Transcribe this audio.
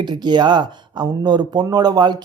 இருக்கியா? இன்னொரு பொண்ணோட வாழ்க்கை.